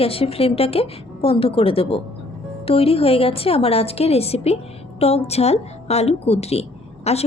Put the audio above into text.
গ্যাসের ফ্লেমটাকে বন্ধ করে দেবো। তৈরি হয়ে গেছে আমার আজকের রেসিপি টক ঝাল আলু কুদরি। আশা